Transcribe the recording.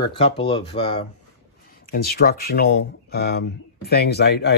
A couple of instructional things. I